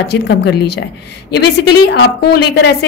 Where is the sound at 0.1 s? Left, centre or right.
Left.